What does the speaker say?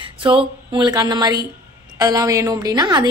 So உங்களுக்கு அந்த மாதிரி அதெல்லாம் வேணும் அப்படின்னா.